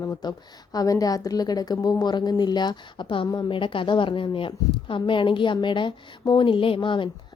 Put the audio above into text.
മൊത്തം. അവൻ രാത്രിയിൽ കിടക്കുമ്പോൾ ഉറങ്ങുന്നില്ല. അപ്പോൾ അമ്മ അമ്മയുടെ കഥ പറഞ്ഞു തന്നെയാണ്. അമ്മയാണെങ്കിൽ അമ്മയുടെ മോനില്ലേ മാമൻ,